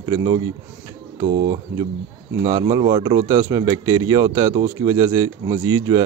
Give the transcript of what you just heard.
परिंदों की। तो जो नॉर्मल वाटर होता है उसमें बैक्टीरिया होता है, तो उसकी वजह से मज़ीद जो है।